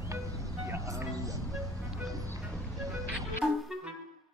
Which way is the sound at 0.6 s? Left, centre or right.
Right.